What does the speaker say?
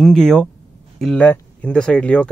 இங்கேயோ இல்லை இந்த சைட்லேயோ.